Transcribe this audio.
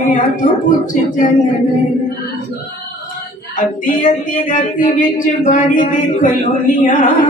तूं पुच्छ चन्न वे। अद्धी अद्धी राती बिच बारी दे खलोनियां,